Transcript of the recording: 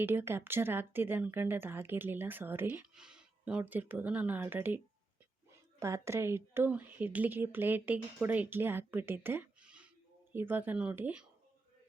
Video capture ಆಗ್ತಿದೆ ಅಂದ್ಕೊಂಡೆ, ಅದು ಆಗಿರಲಿಲ್ಲ, ಸಾರಿ. ನೋಡ್ತಿರ್ಬೋದು, ನಾನು ಆಲ್ರೆಡಿ ಪಾತ್ರೆ ಇಟ್ಟು ಇಡ್ಲಿಗೆ ಪ್ಲೇಟಿಗೆ ಕೂಡ ಇಡ್ಲಿ ಹಾಕ್ಬಿಟ್ಟಿದ್ದೆ. ಇವಾಗ ನೋಡಿ.